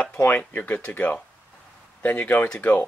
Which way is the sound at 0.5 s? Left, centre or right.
Left.